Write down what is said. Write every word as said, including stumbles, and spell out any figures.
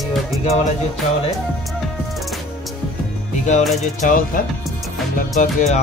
भीगा वाला जो चावल है, भीगा वाला जो चावल था, हम लगभग।